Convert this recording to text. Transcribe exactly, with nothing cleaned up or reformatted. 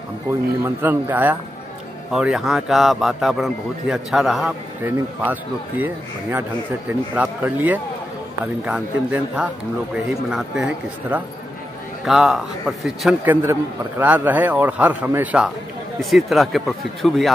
हमको निमंत्रण आया और यहाँ का वातावरण बहुत ही अच्छा रहा। ट्रेनिंग पास लोग किए, बढ़िया ढंग से ट्रेनिंग प्राप्त कर लिए। अब इनका अंतिम दिन था। हम लोग यही मनाते हैं कि इस तरह का प्रशिक्षण केंद्र बरकरार रहे और हर हमेशा इसी तरह के प्रशिक्षु भी।